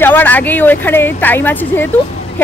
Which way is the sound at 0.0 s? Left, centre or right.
Centre.